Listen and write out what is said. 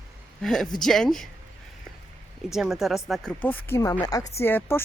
W dzień. Idziemy teraz na Krupówki, mamy akcję po